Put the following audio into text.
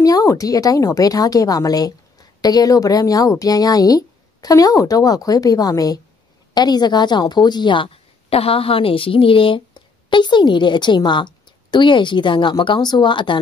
များကိုဒီအတိုင်းတော့ဘယ်ထားခဲ့ပါမလဲ။တကယ်လို့ဗရံများကိုပြန်ရရင်ခမည်းကိုတော့ဝက်ခွဲပေးပါမယ်။အဲ့ဒီစကားကြောင့်အဖိုးကြီးကတဟားဟားနဲ့ရီနေတယ်။တိတ်ဆိတ်နေတဲ့အချိန်မှာသူ့ရဲ့ရီတန်ကမကောင်းဆိုးဝါးအတန်။